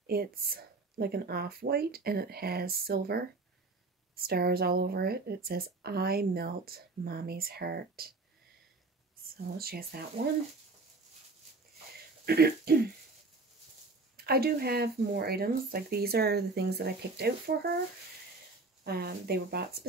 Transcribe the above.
It's like an off-white and it has silver stars all over it. It says, I melt mommy's heart. So she has that one. I do have more items. Like, these are the things that I picked out for her. They were bought